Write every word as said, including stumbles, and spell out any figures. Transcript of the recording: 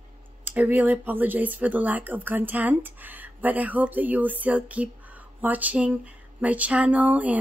I really apologize for the lack of content, but I hope that you will still keep watching my channel. And